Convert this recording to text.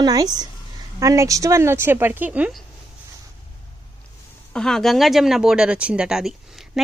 Nice. And next one వచ్చేప్పటికి Ganga Jamuna border వచ్చిందట అది.